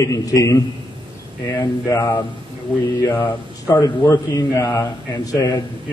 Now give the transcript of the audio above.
Team, and we started working and said,